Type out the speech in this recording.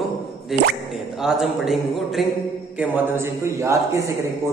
देख सकते हैं। तो आज हम पढ़ेंगे वो ट्रिक के माध्यम से इनको याद कैसे करें।